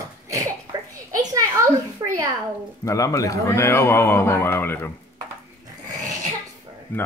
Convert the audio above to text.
Ik snij alles voor jou. Nou, laat maar liggen. Nee, oh, laat maar liggen. Nou.